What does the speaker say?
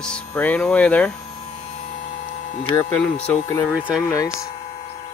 Spraying away there. Dripping and soaking everything nice.